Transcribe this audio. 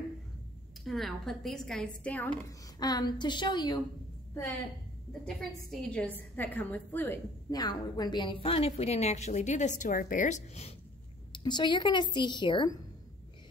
And I'll put these guys down to show you the different stages that come with fluid. Now, it wouldn't be any fun if we didn't actually do this to our bears. So you're going to see here.